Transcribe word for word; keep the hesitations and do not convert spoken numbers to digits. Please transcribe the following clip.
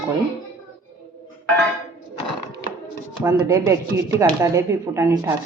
ಹಾಕೊಳ್ಳಿ. ಒಂದು ಡಬ್ಬಿ ಅಕ್ಕಿ ಹಿಟ್ಟಿಗೆ ಅರ್ಧ ಡಬ್ಬಿ ಪುಟಾಣಿ ಹಿಟ್ಟು ಹಾಕಿ.